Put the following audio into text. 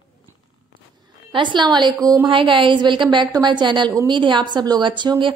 अस्सलाम वालेकुम, hi guys, welcome back to my channel. उम्मीद है आप सब लोग अच्छे होंगे,